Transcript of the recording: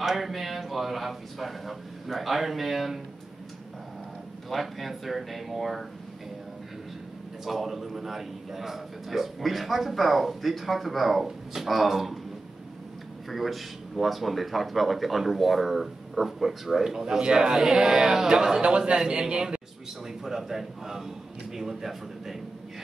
Iron Man. Well, it'll have to be Spider-Man though. Right. Iron Man, Black Panther, Namor, and It's called Illuminati, you guys. Fantastic Four. We talked about. They talked about. I forget which the last one. They talked about like the underwater earthquakes, right? Oh, that was Yeah. That wasn't that an Endgame? Just recently put up that he's being looked at for the Thing.